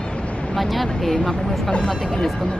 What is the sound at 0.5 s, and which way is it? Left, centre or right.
Speech, centre.